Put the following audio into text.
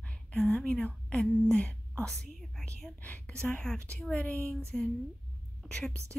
and let me know, and then I'll see if I can, because I have two weddings and trips to